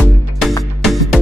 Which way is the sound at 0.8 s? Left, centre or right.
Centre.